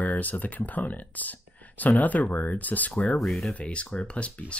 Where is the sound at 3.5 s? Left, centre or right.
Left.